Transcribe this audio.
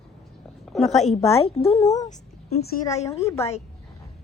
Naka e-bike? Doon oh. Sira yung e-bike.